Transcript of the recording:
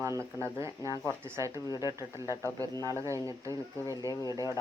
വന്നിരിക്കുന്നത്. ഞാൻ കുറച്ച് ദിവസമായിട്ട് വീഡിയോ ഇട്ടിട്ടില്ല കേട്ടോ. പെരുന്നാൾ കഴിഞ്ഞിട്ട് എനിക്ക് വലിയ വീഡിയോ.